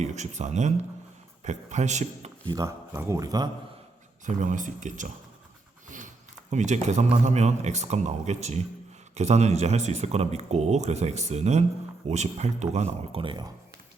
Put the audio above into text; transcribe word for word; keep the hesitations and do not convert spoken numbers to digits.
육십사는 백팔십 이다 라고 우리가 설명할 수 있겠죠. 그럼 이제 계산만 하면 x값 나오겠지. 계산은 이제 할 수 있을 거라 믿고, 그래서 x는 오십팔 도가 나올 거래요.